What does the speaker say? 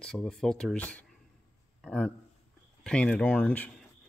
So the filters aren't painted orange.